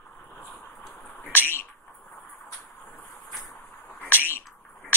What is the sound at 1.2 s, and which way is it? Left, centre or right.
Bird, right.